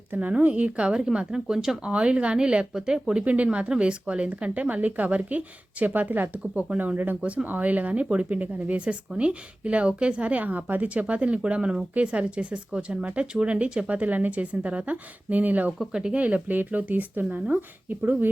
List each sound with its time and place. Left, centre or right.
0.1 s speech: right; by 1.9 s centre
1.9 s speech: centre
15.9 s speech: centre
16.2 s speech: right